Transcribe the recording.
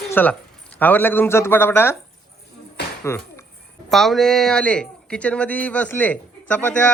चला, आवडलं का तुमचं पटापटा? पाहुणे आले, किचन मध्ये बसले, चपात्या.